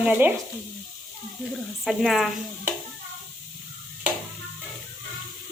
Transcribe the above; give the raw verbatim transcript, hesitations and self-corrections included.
ಮೇಲೆ ಅದನ್ನ.